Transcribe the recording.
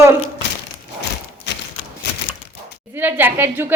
Jacket.